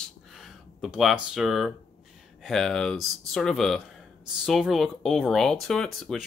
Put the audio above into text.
The blaster has sort of a silver look overall to it, which